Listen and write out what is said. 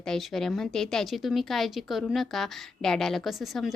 ऐश्वर्या म्हणते, त्याची तुम्ही काळजी करू नका, डॅडाला कसं समज.